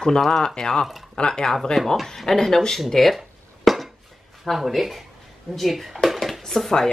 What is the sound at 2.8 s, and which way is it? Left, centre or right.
Dishes, centre.